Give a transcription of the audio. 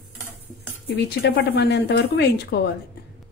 ఇవి చిటపటమనేంత వరకు వేయించుకోవాలి.